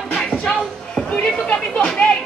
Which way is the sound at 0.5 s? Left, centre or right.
Centre.